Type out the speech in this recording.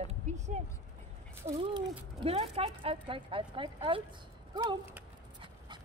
Even piezen. Oeh, nee, kijk uit, kijk uit, kijk uit. Kom.